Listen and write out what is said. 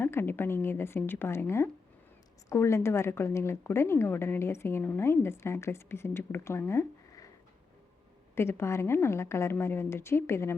கண்டிப்பாக நீங்கள் இதை செஞ்சு பாருங்கள். ஸ்கூல்லேருந்து வர குழந்தைங்களுக்கு கூட நீங்கள் உடனடியாக செய்யணுன்னா இந்த ஸ்நாக் ரெசிபி செஞ்சு கொடுக்கலாங்க. இப்போ இது பாருங்கள், நல்லா கலர் மாதிரி வந்துருச்சு. இப்போ இதை நம்ம